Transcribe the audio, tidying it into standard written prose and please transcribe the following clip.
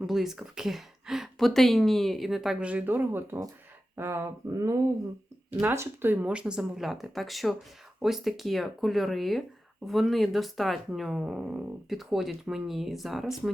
Блискавки потайні і не так вже й дорого, то ну, начебто і можна замовляти. Так що ось такі кольори, вони достатньо підходять мені зараз.